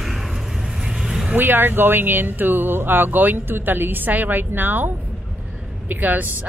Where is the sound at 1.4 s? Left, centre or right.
Right.